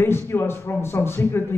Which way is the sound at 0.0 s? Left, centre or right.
Left.